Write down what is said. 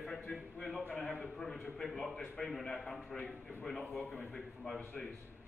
Effective. We're not going to have the privilege of people like Despina in our country if we're not welcoming people from overseas.